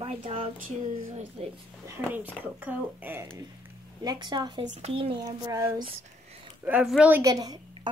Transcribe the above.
My dog chews, her name's Coco, and next off is Dean Ambrose. A really good.